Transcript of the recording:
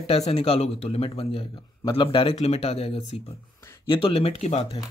ऐसे निकालोगे तो लिमिट बन जाएगा, मतलब डायरेक्ट लिमिट आ जाएगा सी पर। ये तो लिमिट की बात है।